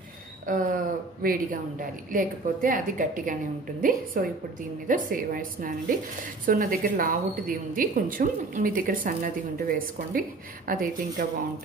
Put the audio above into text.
వేడిగా ఉండాలి, లేకపోతే అది గట్టిగానే ఉంటుంది. సో ఇప్పుడు దీని మీద సేవ్ వేస్తున్నానండి. సో నా దగ్గర లావుటిది ఉంది కొంచెం, మీ దగ్గర సన్నది ఉంటే వేసుకోండి, అదైతే ఇంకా బాగుంటుంది.